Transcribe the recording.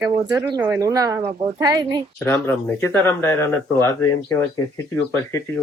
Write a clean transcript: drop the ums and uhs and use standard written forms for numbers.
કે બહુ જરૂર ન હોય ને ઉનાળામાં બહુ થાય નહીં. રામ રામ ને સીતારામ ડાયરાને. તો આજે એમ કહેવાય કે સિટી ઉપર સિટી.